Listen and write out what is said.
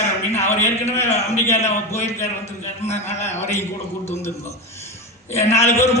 அப்படின்னு அவர் ஏற்கனவே அமெரிக்காவில் போயிருக்கார் வந்திருக்காருன்னனால அவரையும் கூட கூப்பிட்டு வந்திருந்தோம். 4 பேர்.